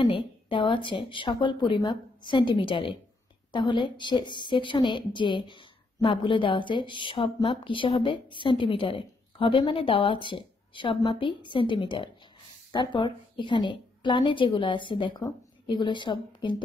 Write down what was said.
এখানে দেওয়া আছে সকল পরিমাপ সেন্টিমিটারে, তাহলে সে সেকশনে যে মাপগুলো দেওয়া আছে সব মাপ কিসে হবে? সেন্টিমিটারে হবে, মানে দেওয়া আছে সব মাপই সেন্টিমিটার। তারপর এখানে প্ল্যানে যেগুলো আছে দেখো, এগুলো সব কিন্তু।